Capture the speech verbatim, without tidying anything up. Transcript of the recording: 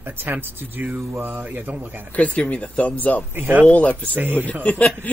attempt to do. Uh, yeah, don't look at it. Chris giving me the thumbs up. Yep. Whole episode.